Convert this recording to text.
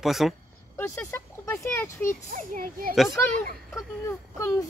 Poisson. Ça sert pour passer la truite. Comme.